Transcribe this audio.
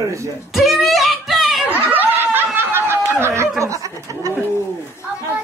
TV actor.